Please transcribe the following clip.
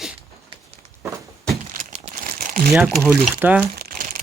Ніякого люфта.